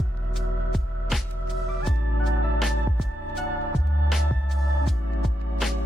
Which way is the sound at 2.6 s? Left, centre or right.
Centre.